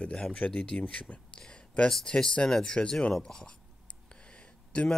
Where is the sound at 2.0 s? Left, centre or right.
Centre.